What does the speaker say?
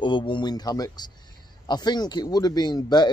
Other Onewind hammocks. I think it would have been better